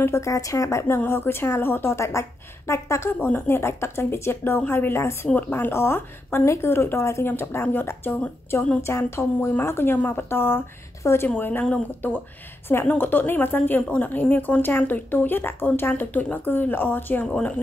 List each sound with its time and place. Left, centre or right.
0.0 s a woman's voice: left
11.2 s speech: left
17.3 s speech: centre